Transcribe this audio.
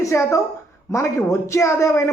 శాతం మనకి వచ్చే ఆదాయం.